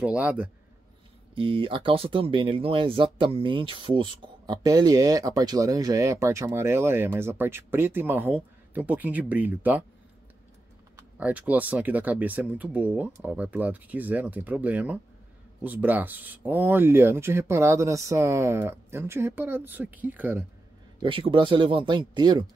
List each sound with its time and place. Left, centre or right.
0.0 s a man's voice: centre
1.3 s speech: right; by 9.8 s centre
11.0 s speech: centre
21.0 s speech: right